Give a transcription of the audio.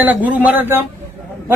એના ગુરુ મહારાજ નામ.